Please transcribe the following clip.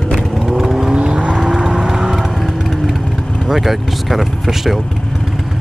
I think I just kind of fishtailed.